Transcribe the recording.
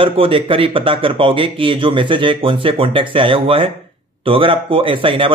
को देखकर ही पता कर पाओगे कि ये जो मैसेज है कौन से कॉन्टैक्ट से आया हुआ है। तो अगर आपको ऐसा इनेबल